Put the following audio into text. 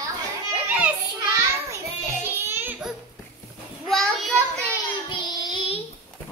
Look at his smiley face. Welcome, baby.